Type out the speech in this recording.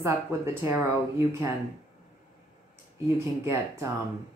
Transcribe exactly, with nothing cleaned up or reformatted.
Up with the tarot, you can you can get um,